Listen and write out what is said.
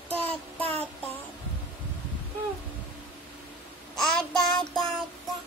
Da, da, da. Da, da, da, da.